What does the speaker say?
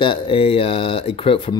A quote from